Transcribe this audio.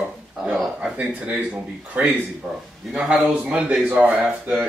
Yo, I think today's gonna be crazy, bro. You know how those Mondays are after